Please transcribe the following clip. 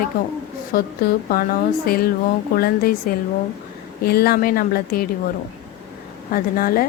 கிடைக்கும். சொத்து, பணம், செல்வம், குழந்தை செல்வம் எல்லாமே நம்மளை தேடி வரும். அதனால.